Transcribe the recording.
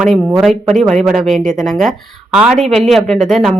முறைப்படி வழிபட வேண்டியதுனங்க. ஆடி வெள்ளி அப்படின்றது நம்